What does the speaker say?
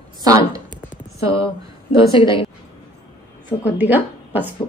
Salt, so దోశకి తగిన, so కొద్దిగా పసుపు.